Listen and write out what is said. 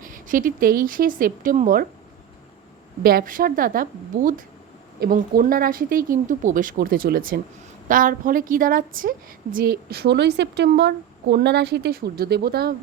সেটি 23শে সেপ্টেম্বর ব্যবসার দাতা বুধ এবং কন্যা রাশিতেই কিন্তু প্রবেশ করতে চলেছেন। তার ফলে কি দাঁড়াচ্ছে যে 16ই সেপ্টেম্বর কন্যা রাশিতে সূর্য দেবতা।